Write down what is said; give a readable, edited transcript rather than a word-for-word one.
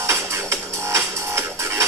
(no speech)